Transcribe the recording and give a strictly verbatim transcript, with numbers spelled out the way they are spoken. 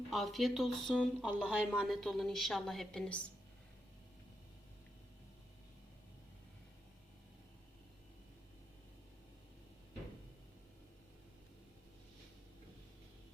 Afiyet olsun. Allah'a emanet olun inşallah hepiniz.